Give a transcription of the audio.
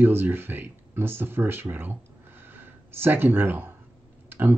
Seals your fate. And that's the first riddle. Second riddle. I'm